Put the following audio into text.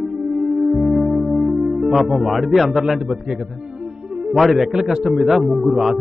పాపం వాడిది అందరిలాంటి బతికే కదా. వాడి రెక్కల కష్టం మీద ముగ్గురు.